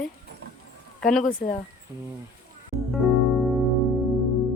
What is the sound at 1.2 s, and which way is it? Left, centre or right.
Speech, left.